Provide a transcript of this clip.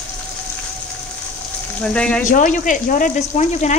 Here at this point you can